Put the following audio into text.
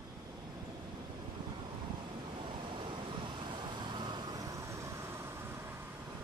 (no speech)